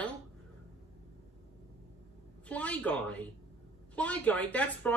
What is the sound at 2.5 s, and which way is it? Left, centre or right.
Speech, centre.